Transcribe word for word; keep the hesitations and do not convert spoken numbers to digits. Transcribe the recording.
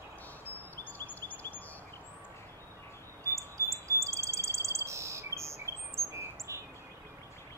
(no speech)